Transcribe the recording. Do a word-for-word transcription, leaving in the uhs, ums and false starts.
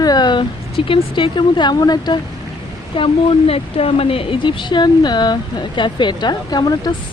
Chicken স্টেকের মধ্যে এমন একটা কেমন একটা মানে ইজিপশিয়ান ক্যাফে এটা, কেমন একটা।